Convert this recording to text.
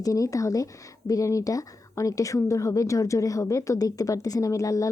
নিই, তাহলে বিরিয়ানিটা অনেকটা সুন্দর হবে, ঝরঝরে হবে। তো দেখতে পারতেছেন আমি লাল লাল।